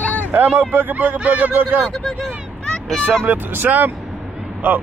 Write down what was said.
Elmo, bukken, bukken, bukken, bukken. Is Sam lid? Sam! Oh.